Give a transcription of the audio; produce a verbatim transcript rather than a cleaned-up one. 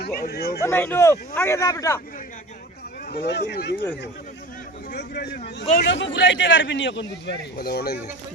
ও নাই নো, আগে যা বেটা। গৌলকে ঘুরাইতে পারবি নি এখন বুধবারে।